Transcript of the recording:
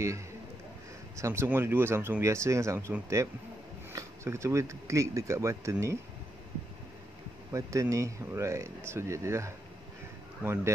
Samsung ada dua, Samsung biasa dengan Samsung Tab. So kita boleh klik dekat button ni. Button ni, alright. So dia adalah model.